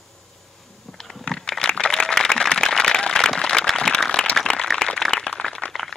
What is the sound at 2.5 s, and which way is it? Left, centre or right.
Applause, centre.